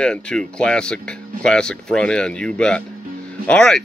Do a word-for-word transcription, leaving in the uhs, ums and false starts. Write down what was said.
End too, classic, classic front end, you bet. All right.